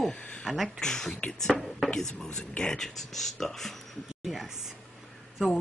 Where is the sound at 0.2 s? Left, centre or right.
Left.